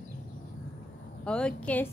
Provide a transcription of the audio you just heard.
Oke.